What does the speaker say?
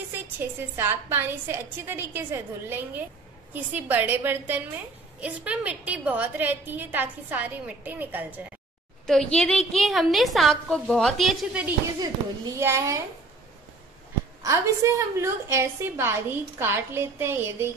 इसे 6 से 7 पानी से अच्छी तरीके से धुल लेंगे किसी बड़े बर्तन में। इस पर मिट्टी बहुत रहती है ताकि सारी मिट्टी निकल जाए। तो ये देखिए, हमने साग को बहुत ही अच्छे तरीके से धुल लिया है। अब इसे हम लोग ऐसे बारीक काट लेते हैं। ये देखिए।